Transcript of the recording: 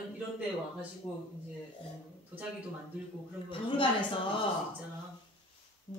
이런 데 와가지고 이제 도자기도 만들고 그런 거 박물관에서. 있을 수 있잖아.